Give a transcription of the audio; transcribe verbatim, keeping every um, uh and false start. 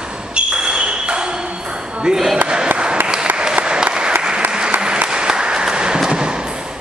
Bine.